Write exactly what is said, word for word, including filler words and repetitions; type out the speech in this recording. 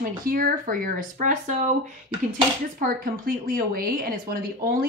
Here for your espresso. You can take this part completely away, and it's one of the only